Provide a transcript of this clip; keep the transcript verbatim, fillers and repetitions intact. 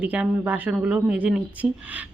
এদিকে আমি বাসনগুলো মেজে নিচ্ছি।